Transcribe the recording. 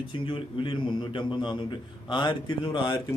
Stitching കൂലി 350, 400, 1200, 1300.